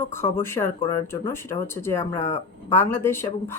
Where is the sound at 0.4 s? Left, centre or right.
Centre.